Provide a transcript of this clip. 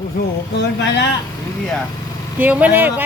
โอ้โหเกินไปแล้ว นี่อ่ะ คิวไม่ได้ไป